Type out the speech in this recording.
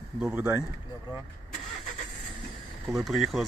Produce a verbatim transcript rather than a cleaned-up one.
Добрий день. Добро. Коли приїхали.